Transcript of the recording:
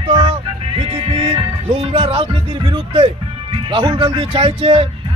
বিজেপির নোংরা রাজনীতির বিরুদ্ধে রাহুল গান্ধী চাইছে।